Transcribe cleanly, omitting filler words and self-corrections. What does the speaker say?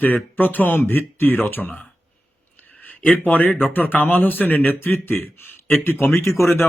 প্রথম ভিত্তি রচনা। এরপরে ডক্টর কামাল হোসেনের নেতৃত্বে একটি কমিটি করে দেওয়া।